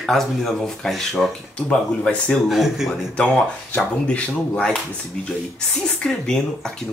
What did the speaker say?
As meninas vão ficar em choque, o bagulho vai ser louco, mano. Então, ó, já vamos deixando o like nesse vídeo aí, se inscrevendo aqui no